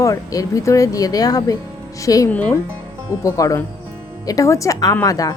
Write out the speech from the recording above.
এর ভিতরে দিয়ে দেওয়া হবে সেই মূল উপকরণ, এটা হচ্ছে আমাদা।